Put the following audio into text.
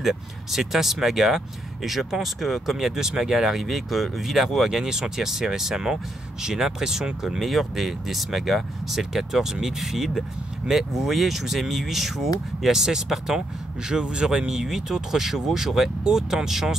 C'est un Smaga. Et je pense que comme il y a deux Smaga à l'arrivée, que Villaro a gagné son tiercé récemment, j'ai l'impression que le meilleur des Smaga, c'est le 14 Millfield. Mais vous voyez, je vous ai mis 8 chevaux, il y a 16 partants. Je vous aurais mis 8 autres chevaux, j'aurais autant de chances.